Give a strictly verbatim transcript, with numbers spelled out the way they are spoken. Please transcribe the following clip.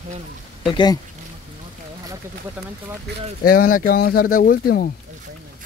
¿El qué? Esa es la que supuestamente va a tirar. Es la que vamos a usar de último. El peine.